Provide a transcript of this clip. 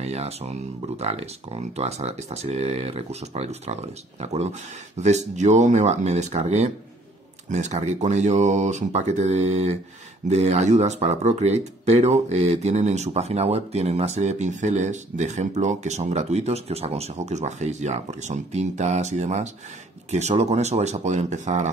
Ella son brutales con toda esta serie de recursos para ilustradores, ¿de acuerdo? Entonces yo me descargué con ellos un paquete de ayudas para Procreate, pero tienen en su página web tienen una serie de pinceles de ejemplo que son gratuitos, que os aconsejo que os bajéis ya, porque son tintas y demás, que solo con eso vais a poder empezar a